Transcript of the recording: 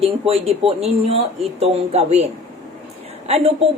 Pwede po ninyo itong gawin. Ano po